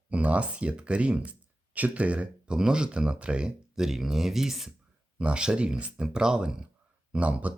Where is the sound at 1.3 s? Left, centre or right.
Right; by 4.7 s centre.